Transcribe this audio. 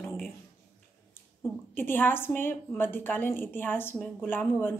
करूँगी। इतिहास में, मध्यकालीन इतिहास में गुलाम वंश।